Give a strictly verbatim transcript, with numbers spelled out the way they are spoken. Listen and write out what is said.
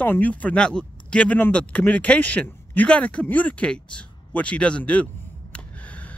On you for not giving him the communication. You gotta communicate, which he doesn't do.